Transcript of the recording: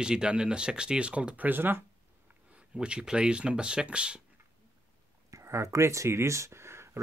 He done in the 60s called The Prisoner, in which he plays number 6. A great series. I